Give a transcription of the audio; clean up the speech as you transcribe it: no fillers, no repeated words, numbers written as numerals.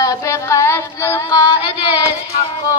بقتل القائد الحق.